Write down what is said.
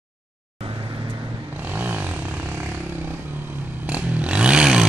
(no speech)